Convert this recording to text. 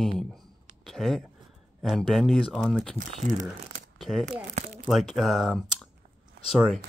Okay, and Bendy's on the computer. Okay, Yeah, I think. Like, sorry.